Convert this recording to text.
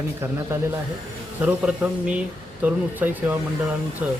करण्यात आलेलं आहे. सर्वप्रथम मी तरुण उत्साही सेवा मंडळांचं.